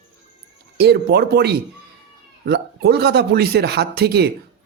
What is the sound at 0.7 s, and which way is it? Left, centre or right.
A man's voice, right.